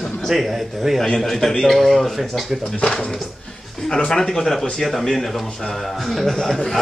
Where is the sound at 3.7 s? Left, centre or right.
Centre.